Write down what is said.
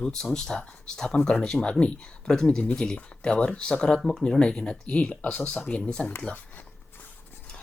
दूध संस्था स्थापन करण्याची मागणी प्रतिनिधींनी केली. त्यावर सकारात्मक निर्णय घेण्यात येईल, असं सावे यांनी सांगितलं.